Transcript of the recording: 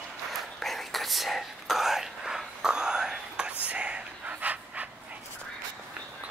Bailey, good sit. Good. Good. Good sit.